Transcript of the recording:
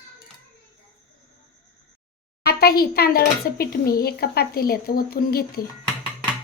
आता ही तांदळाचं पीठ मी एका पातेल्यात ओतून घेते.